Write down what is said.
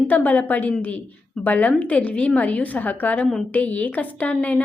బలపడింది. బలం, తెలివి మరియు సహకారం ఉంటే ఏ కష్టాన్నైనా.